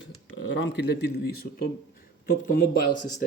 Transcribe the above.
Рамки для підвісу, тобто mobile система.